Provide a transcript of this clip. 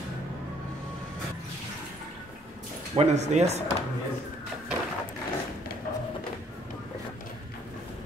Buenos días.